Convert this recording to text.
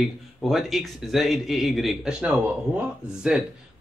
وهاد x زائد i y اشنا هو؟ هو z.